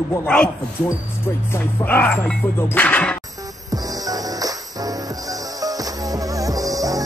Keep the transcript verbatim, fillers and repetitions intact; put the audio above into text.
While I puff a joint, street safe, fucking safe for the week.